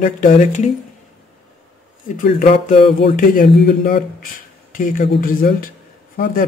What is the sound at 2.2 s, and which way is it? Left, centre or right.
Speech, left.